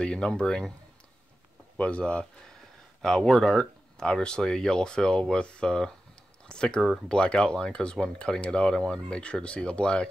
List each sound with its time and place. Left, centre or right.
0.0 s speech: centre
1.8 s speech: centre